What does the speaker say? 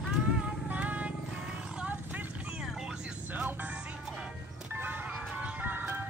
Top 15. Posição 5.